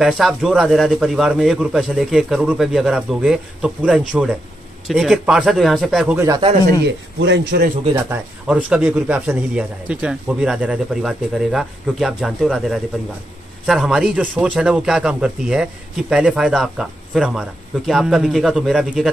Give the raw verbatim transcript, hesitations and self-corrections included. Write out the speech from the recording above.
पैसा आप जो राधे राधे परिवार में एक रुपए से लेके एक करोड़ रुपए भी अगर आप दोगे तो पूरा इंश्योर्ड है। एक एक पार्सल जो यहाँ से पैक होके जाता है ना सर, ये पूरा इंश्योरेंस होके जाता है और उसका भी एक रुपया आपसे नहीं लिया जाएगा। ठीक है। वो भी राधे राधे परिवार पे करेगा, क्योंकि आप जानते हो राधे राधे परिवार। सर हमारी जो सोच है ना वो क्या काम करती है कि पहले फायदा आपका फिर हमारा, क्योंकि आपका बिकेगा तो मेरा बिकेगा।